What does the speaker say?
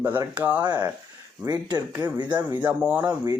என்பதற்காக வீட்டிற்கு விதவிதமான.